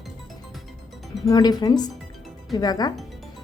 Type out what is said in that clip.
ನೋಡಿ ಫ್ರೆಂಡ್ಸ್, ಇವಾಗ.